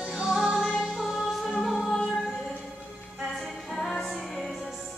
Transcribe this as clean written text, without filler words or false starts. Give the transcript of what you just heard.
Comet pulls from orbit as it passes us.